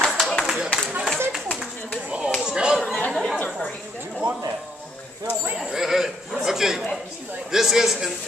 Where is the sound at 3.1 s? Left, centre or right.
Centre.